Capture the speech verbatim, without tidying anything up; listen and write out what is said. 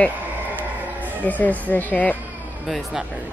This is the shirt. But it's not really.